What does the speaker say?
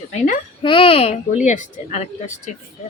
তাই না? হ্যাঁ। কলি আসছে, আরেকটা আসছে। এটা।